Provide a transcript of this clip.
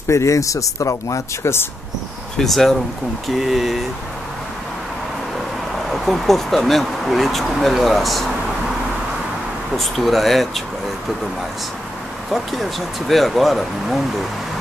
Experiências traumáticas fizeram com que o comportamento político melhorasse, postura ética e tudo mais. Só que a gente vê agora no mundo.